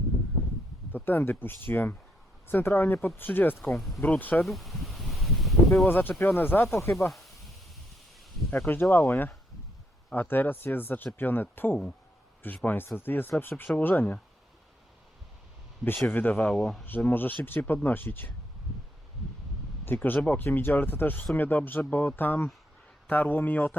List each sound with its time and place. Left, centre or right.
0.9 s speech: left
3.6 s speech: centre
4.0 s speech: left
4.4 s a sound: centre
5.9 s speech: left
6.7 s speech: left
7.1 s sizzle: centre
8.4 s speech: left
13.7 s speech: left
16.0 s speech: left
16.5 s speech: centre
17.1 s speech: left
19.8 s speech: left